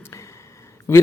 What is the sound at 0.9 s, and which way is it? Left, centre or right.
Speech, left.